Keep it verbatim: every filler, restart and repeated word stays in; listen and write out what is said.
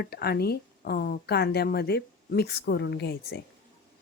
आणि कांद्यामध्ये मिक्स करून घ्यायचं आहे.